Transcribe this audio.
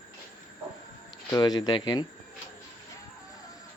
তো এই যে দেখেন।